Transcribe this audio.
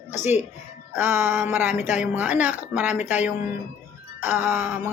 Kasi marami tayong mga anak at marami tayong mga